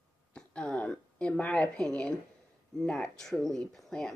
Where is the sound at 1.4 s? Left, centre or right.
Left.